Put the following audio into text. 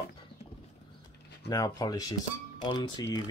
Now polishes onto UV